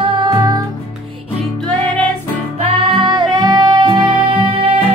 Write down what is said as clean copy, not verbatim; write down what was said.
Y tú eres mi Padre.